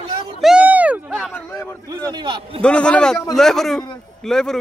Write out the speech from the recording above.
দুজনে বাদ লয়ে পড়ুক, লয়ে পড়ুক।